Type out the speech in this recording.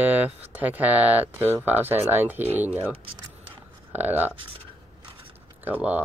Ticket 2019 咁，係啦，咁啊。